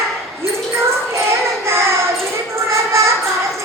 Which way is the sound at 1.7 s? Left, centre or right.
Right.